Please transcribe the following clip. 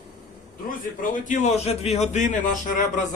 Друзі, пролетіло вже 2 години, наші ребра.